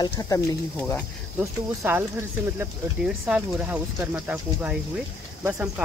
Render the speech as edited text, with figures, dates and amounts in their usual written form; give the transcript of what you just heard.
ख़त्म नहीं होगा। दोस्तों वो साल भर से, मतलब 1.5 साल हो रहा उस करमत्ता को उगाए हुए, बस हम।